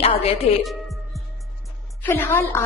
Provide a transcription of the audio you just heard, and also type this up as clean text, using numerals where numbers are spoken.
आ गए थे। फिलहाल।